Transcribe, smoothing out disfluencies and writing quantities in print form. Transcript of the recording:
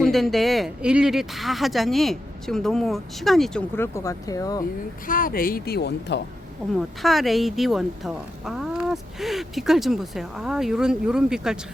군데인데 일일이 다 하자니 지금 너무 시간이 좀 그럴 것 같아요. 얘는 타 레이디 원터. 어머, 타 레이디 원터. 아, 빛깔 좀 보세요. 아, 요런 빛깔.